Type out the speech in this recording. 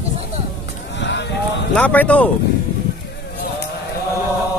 Kenapa itu?